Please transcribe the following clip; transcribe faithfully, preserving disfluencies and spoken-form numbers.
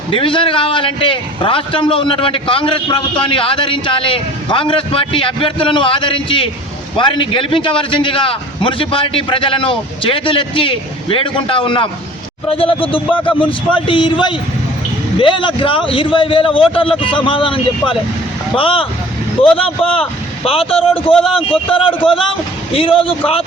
Division కావాలంటే రాష్ట్రంలో ఉన్నటువంటి కాంగ్రెస్ ప్రభుత్వాన్ని ఆదరించాలి. కాంగ్రెస్ పార్టీ అభ్యర్థులను ఆదరించి వారిని గెలిపించవలసిందిగా మున్సిపాలిటీ ప్రజలను చేతులెత్తి వేడుకుంటా ఉన్నాం. ప్రజలకు దుబ్బాక మున్సిపాలిటీ ఇరవై వేల గ్రా ఇరవై వేల ఓటర్లకు సమాధానం చెప్పాలి. పా పోదాం పా, పాత రోడ్డు కోదాం, కొత్త రోడ్డు కోదాం. ఈరోజు.